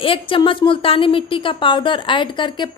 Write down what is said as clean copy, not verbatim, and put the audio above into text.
1 चम्मच मुल्तानी मिट्टी का पाउडर ऐड करके।